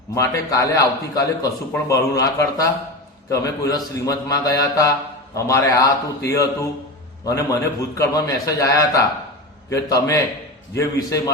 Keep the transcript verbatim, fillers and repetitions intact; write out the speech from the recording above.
માટે કાલે આવતીકાલે કશું પણ બહાનું ના કરતા કે અમે કોઈના શ્રીમતમાં ગયા હતા, અમારે આ હતું, તે હતું. અને મને ભૂતકાળમાં મેસેજ આવ્યા હતા કે તમે જે વિષય.